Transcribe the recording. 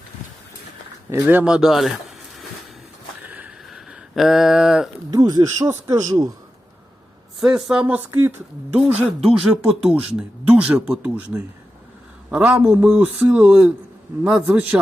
Йдемо далі. Друзі, що скажу? Цей самоскид дуже-дуже потужний. Дуже потужний. Раму ми усилили надзвичайно.